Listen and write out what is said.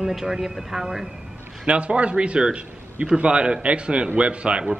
Majority of the power. Now, as far as research, you provide an excellent website where